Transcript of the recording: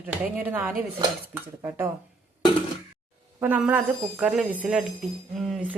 ഇനി ഒരു 4 വിസിലടിപ്പിച്ചെടുക്കാം കേട്ടോ. അപ്പോൾ നമ്മളത് കുക്കറിൽ വിസിൽ.